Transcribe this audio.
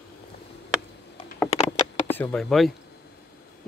Все, bye-bye.